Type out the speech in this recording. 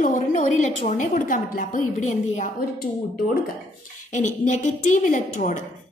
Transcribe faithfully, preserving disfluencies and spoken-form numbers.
ക്ലോറിന് ഒരു ഇലക്ട്രോണിനെ കൊടുക്കാൻ പറ്റില്ല. അപ്പോൾ ഇവിടെ എന്ത് ചെയ്യുക? ഒരു ടു ഇട്ട് കൊടുക്കുക. ഇനി നെഗറ്റീവ് ഇലക്ട്രോഡ്.